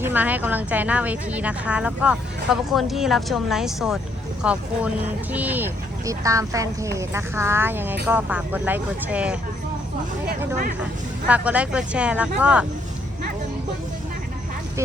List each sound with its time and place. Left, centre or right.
0.0 s a woman's voice: centre
10.2 s speech: right
11.3 s a woman's voice: centre